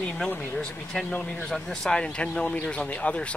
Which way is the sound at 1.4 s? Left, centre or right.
Centre.